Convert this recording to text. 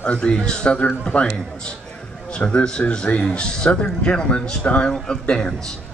Of the Southern Plains. So this is the Southern Gentleman style of dance.